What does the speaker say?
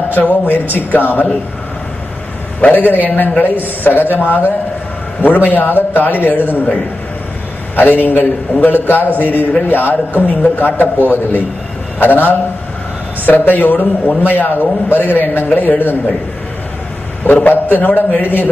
மாற்றவோ முயற்சிக்காமல் வருகிற எண்ணங்களை சகஜமாக முழுமையாக தாளில் எழுதுங்கள். அதை நீங்கள் உங்களுக்காக செய்கிறீர்கள், யாருக்கும் நீங்கள் காட்டப் போவதில்லை. அதனால் சிரத்தையோடும் உண்மையாகவும் வருகிற எண்ணங்களை எழுதுங்கள். ஒரு 10 நிமிடம் எழுதிய.